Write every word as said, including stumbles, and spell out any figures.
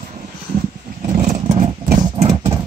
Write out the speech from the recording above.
(no speech)